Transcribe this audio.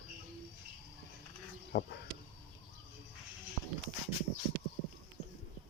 ครับ